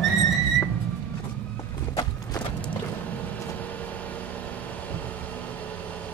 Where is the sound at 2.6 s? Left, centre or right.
Centre.